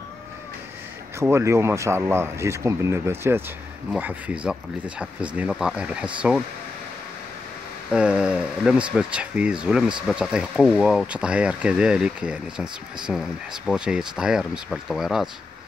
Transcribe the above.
اخوان، اليوم ان شاء الله جيتكم بالنباتات المحفزه اللي تتحفز لنا طائر الحسون. لا بالنسبة للتحفيز ولا بالنسبة تعطيه قوة وتطهير كذلك، يعني تنحسبوها حتى هي تطهير بالنسبة للطويرات.